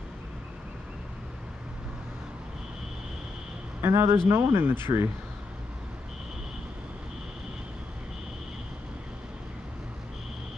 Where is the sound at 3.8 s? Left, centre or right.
Right.